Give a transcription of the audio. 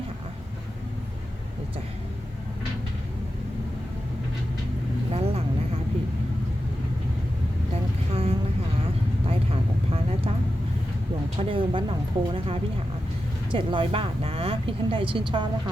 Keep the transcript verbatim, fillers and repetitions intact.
ค่ะ นี่จ้ะ ด้านหลังนะคะพี่ ด้านข้างนะคะ ใต้ฐานองค์พระนะจ๊ะ หลวงพ่อเดิมวัดหนองโพนะคะพี่หาเจ็ดร้อยบาทนะ พี่ท่านใดชื่นชอบนะคะ